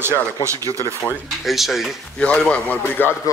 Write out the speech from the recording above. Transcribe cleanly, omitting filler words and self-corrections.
Rapaziada, consegui o telefone, é isso aí. E olha, mano, obrigado pela